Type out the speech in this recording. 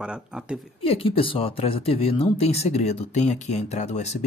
para a TV. E aqui, pessoal, atrás da TV não tem segredo. Tem aqui a entrada USB.